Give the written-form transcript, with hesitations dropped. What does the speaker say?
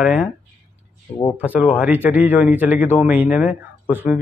रहे हैं। वो फसल वो हरी चरी जो नहीं चलेगी 2 महीने में, उसमें।